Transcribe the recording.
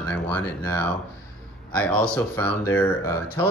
I want it now. I also found their